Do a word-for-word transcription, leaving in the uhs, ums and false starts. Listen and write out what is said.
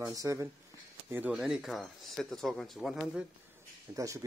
Nine seven. You can do it on any car. Set the torque wrench to one hundred, and that should be.